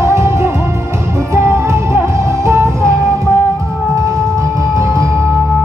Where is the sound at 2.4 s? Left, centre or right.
Right.